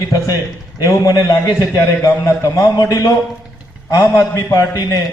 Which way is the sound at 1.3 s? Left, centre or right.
Left.